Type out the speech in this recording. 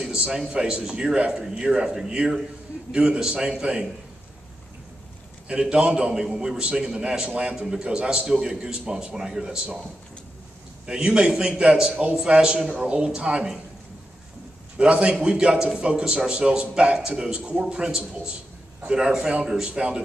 The same faces year after year after year doing the same thing. And it dawned on me when we were singing the national anthem, because I still get goosebumps when I hear that song. Now, you may think that's old-fashioned or old-timey, but I think we've got to focus ourselves back to those core principles that our founders founded.